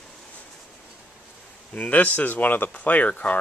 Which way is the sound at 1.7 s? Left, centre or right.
Left.